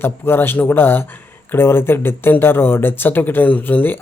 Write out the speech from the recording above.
తప్పుగా రాసినా కూడా ఇక్కడ ఎవరైతే డెత్ అంటారో డెత్ సర్టిఫికేట్ ఉంటుంది.